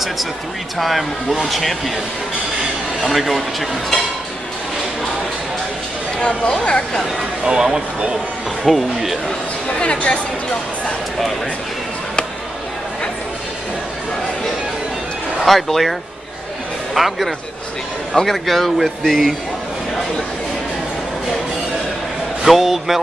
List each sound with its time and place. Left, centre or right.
0.7 s speech: centre
3.0 s speech: centre
6.1 s speech: left
7.4 s speech: centre
8.6 s speech: centre
9.8 s speech: left
15.4 s speech: centre
22.4 s speech: centre